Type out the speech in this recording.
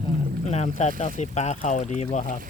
น้ำซัดจั่งซี้ปลาเข้าดีบ่ครับ